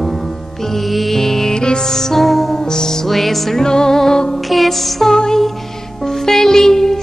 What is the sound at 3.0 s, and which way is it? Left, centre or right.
Music, centre.